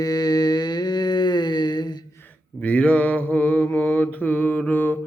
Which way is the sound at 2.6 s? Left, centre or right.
Centre.